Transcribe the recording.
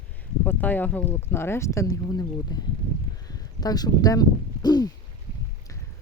Хватає агроволокна, решта його не буде. Так що будемо.